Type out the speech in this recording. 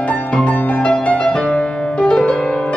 (no speech)